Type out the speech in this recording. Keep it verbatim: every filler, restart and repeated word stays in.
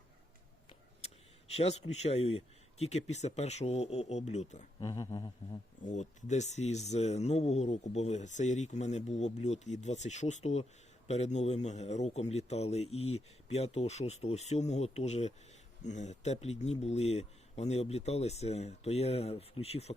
Зараз включаю тільки після першого о- обльота. Угу, угу, угу. От, десь із Нового року, бо цей рік в мене був обльот і двадцять шостого перед Новим роком літали, і п'ятого, шостого, сьомого теж м, теплі дні були, вони обліталися, то я включив.